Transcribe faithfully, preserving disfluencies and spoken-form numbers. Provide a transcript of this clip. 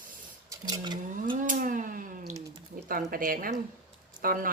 อืมมีตอนปลาแดกน้ำตอนหน่อย